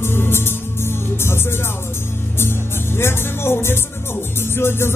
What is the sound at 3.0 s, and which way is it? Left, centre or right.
Music, left.